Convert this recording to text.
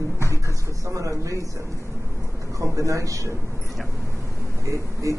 Because for some unknown reason, the combination, it